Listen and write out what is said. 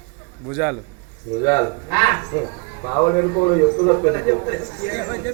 భుజాలు. భుజాలు. మావాడు అనుకోవాలి, ఎత్తు తప్ప.